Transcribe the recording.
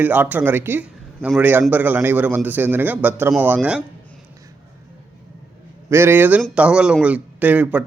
ஆற்றங்கரைக்கு நம்மளுடைய அன்பர்கள் அனைவரும் வந்து சேர்ந்துருங்க. பத்திரமா வாங்க. வேறு ஏதேனும் தகவல் உங்களுக்கு தேவைப்பட்ட.